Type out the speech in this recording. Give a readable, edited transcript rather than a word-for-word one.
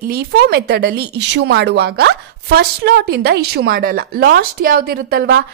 ಲೀಫೋ method ಅಲ್ಲಿ issue ಮಾಡುವಾಗ first lot ಇಂದ ಇಶ್ಯೂ ಮಾಡಲ್ಲ, ಲಾಸ್ಟ್ ಯಾವ್ದಿರುತ್ತಲ್ವಾ?